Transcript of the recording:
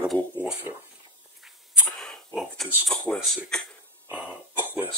Author of this classic.